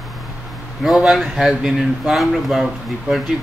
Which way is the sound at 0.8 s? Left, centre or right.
Centre.